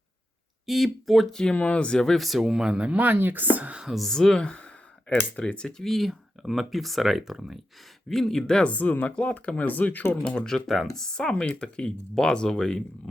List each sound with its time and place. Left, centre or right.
0.7 s speech: centre
1.3 s speech: centre
1.5 s speech: left
2.1 s speech: centre
2.5 s speech: centre
2.9 s speech: right
3.5 s speech: right
4.1 s speech: centre
4.4 s speech: left
5.6 s speech: centre
8.1 s speech: centre
8.6 s speech: left
10.2 s speech: centre